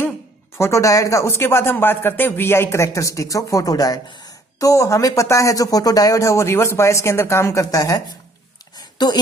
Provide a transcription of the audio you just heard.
Photodiode का। उसके बाद हम बात करते हैं VI characteristics of photodiode. तो हमें पता है जो फोटोडायोड है वो रिवर्स बायस के अंदर काम करता है। तो।